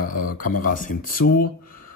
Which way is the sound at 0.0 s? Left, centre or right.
Left.